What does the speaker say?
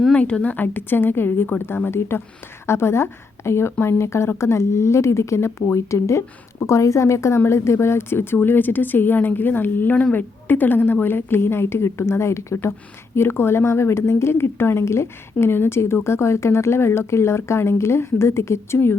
നന്നായിട്ടൊന്ന് അടിച്ചങ്ങ് കഴുകി കൊടുത്താൽ മതി കേട്ടോ. അപ്പോൾ അതാ ഈ മഞ്ഞ കളറൊക്കെ നല്ല രീതിക്ക് തന്നെ പോയിട്ടുണ്ട്. അപ്പോൾ കുറേ സമയമൊക്കെ നമ്മൾ ഇതേപോലെ ചൂല് വെച്ചിട്ട് ചെയ്യുകയാണെങ്കിൽ നല്ലോണം വെട്ടി തിളങ്ങുന്ന പോലെ ക്ലീനായിട്ട് കിട്ടുന്നതായിരിക്കും കേട്ടോ. ഈ ഒരു കോലമാവ് എവിടുന്നെങ്കിലും കിട്ടുവാണെങ്കിൽ ഇങ്ങനെയൊന്ന് ചെയ്ത് നോക്കുക. കുഴൽക്കിണറിലെ വെള്ളമൊക്കെ ഉള്ളവർക്കാണെങ്കിൽ ഇത് തികച്ചും.